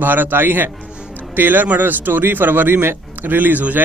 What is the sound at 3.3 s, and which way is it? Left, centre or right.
Speech, right.